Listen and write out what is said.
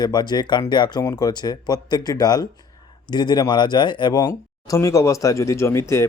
বা যে কাণ্ডে আক্রমণ করেছে প্রত্যেকটি ডাল ধীরে ধীরে মারা যায় এবং প্রাথমিক অবস্থায় যদি জমিতে